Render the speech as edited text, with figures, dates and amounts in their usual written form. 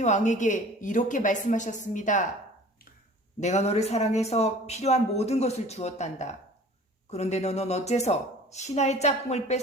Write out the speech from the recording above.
왕에게 이렇게 말씀하셨습니다. 내가 너를 사랑해서 필요한 모든 것을 주었단다. 그런데 너는 어째서 신하의 짝꿍을